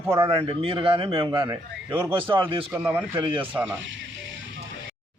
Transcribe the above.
పోరాడండి, మీరు కానీ మేము కానీ, ఎవరికి వస్తే వాళ్ళు తీసుకుందామని తెలియజేస్తాను.